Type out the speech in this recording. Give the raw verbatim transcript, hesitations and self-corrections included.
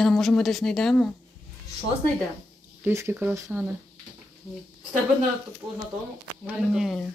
Ну, може, ми десь знайдемо? Що знайдемо? Львівські круасани. Ні. В тебе на, на тому? Та ні.